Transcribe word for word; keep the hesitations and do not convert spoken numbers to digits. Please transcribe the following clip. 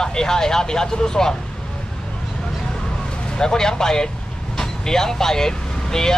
会下会下，袂下这路煞。来个两百元，两百元，两。